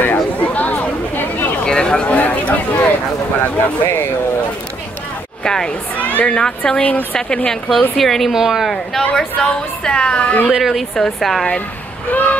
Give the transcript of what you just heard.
¿Quieres algo de ahí también? Algo para el café o... Guys, they're not selling secondhand clothes here anymore. No, we're so sad. Literally so sad.